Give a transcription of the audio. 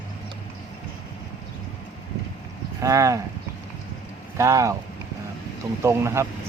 5 9ตรงๆนะครับ